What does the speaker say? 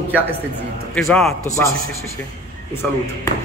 E stai zitto. Esatto, sì. Un saluto.